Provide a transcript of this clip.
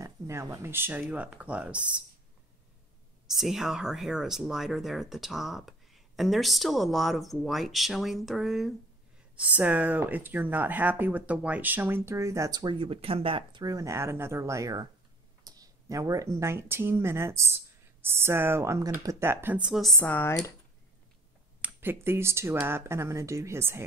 Now let me show you up close. See how her hair is lighter there at the top? And there's still a lot of white showing through. So if you're not happy with the white showing through, that's where you would come back through and add another layer. Now we're at 19 minutes, so I'm going to put that pencil aside, pick these two up, and I'm going to do his hair.